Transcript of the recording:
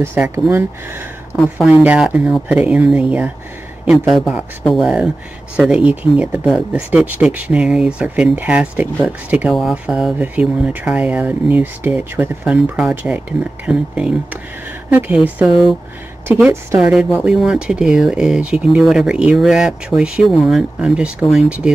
The second one, I'll find out and I'll put it in the info box below so that you can get the book. The Stitch Dictionaries are fantastic books to go off of if you want to try a new stitch with a fun project and that kind of thing. Okay, so to get started, what we want to do is you can do whatever E-wrap choice you want. I'm just going to do